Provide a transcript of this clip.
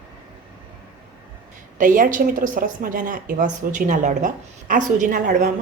તૈયાર છે મિત્રો સરસ મજાના એવા સૂજીના લાડવા. આ સૂજીના લાડવામાં.